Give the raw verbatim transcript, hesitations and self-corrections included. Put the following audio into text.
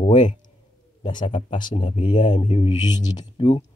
Wè nan sa k ap pase nan peyi a, enben yo jis di tèt yo.